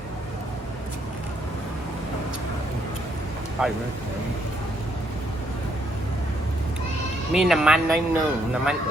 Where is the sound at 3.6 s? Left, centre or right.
Centre.